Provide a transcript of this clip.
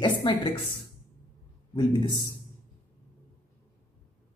S matrix will be this.